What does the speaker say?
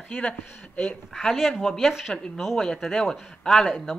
الأخيرة. حاليا هو بيفشل ان هو يتداول أعلى النموذج.